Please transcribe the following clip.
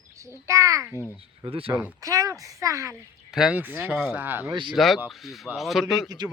সেটা। শুধু বলো। Thanks Sahal. Thanks Sahal. যাই হোক, ছোট্ট। কিছু।